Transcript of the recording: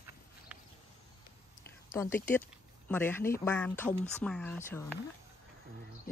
តន្តិចទៀតម្រះនេះបានធំស្មើច្រើនណា។